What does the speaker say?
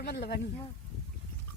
मधलं पाणी.